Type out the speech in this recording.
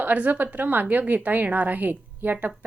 अर्जपत्र मागे घेता येणार आहेत. या टप्प्यात.